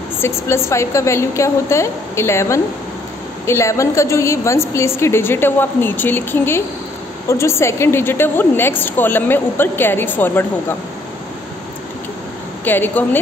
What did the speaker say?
6 plus 5 का value क्या होता है? 11। 11 का जो ये वंस प्लेस की डिजिट है वो आप नीचे लिखेंगे और जो सेकंड डिजिट है वो नेक्स्ट कॉलम में ऊपर कैरी फॉरवर्ड होगा। ठीक है, कैरी को हमने।